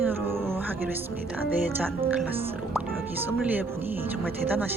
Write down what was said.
으로 하기로 했습니다. 4잔 글라스로. 여기 소믈리에 분이 정말 대단하시.